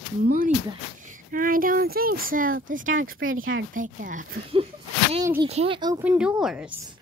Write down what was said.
Money back. I don't think so. This dog's pretty hard to pick up. And he can't open doors.